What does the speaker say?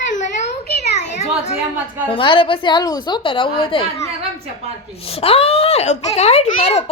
મને મૂકી દો. જો એમ જ કરે. મારે પછી હાલવું છો તારે આવું હોય તો. રમશે પાર્કિંગ. આ કાઢ મારો.